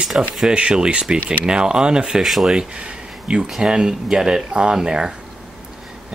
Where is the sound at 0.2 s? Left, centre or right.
Right.